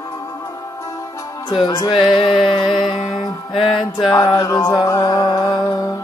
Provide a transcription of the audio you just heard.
To swing and to resolve.